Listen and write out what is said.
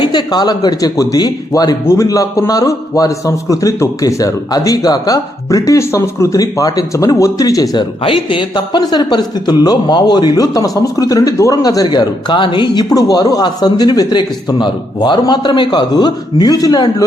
అయితే కాలం గడిచే కొద్దీ వారి భూమిని లాక్కున్నారు, వారి సంస్కృతిని తొక్కేశారు. అదీగాక బ్రిటిష్ సంస్కృతిని పాటించమని ఒత్తిడి చేశారు. అయితే తప్పనిసరి పరిస్థితుల్లో మావోరీలు తమ సంస్కృతి నుండి దూరంగా జరిగారు. కానీ ఇప్పుడు వారు ఆ సంధిని వ్యతిరేకిస్తున్నారు. వారు మాత్రమే కాదు, న్యూజిలాండ్ లో